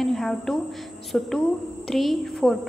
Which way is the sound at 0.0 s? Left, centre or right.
Centre.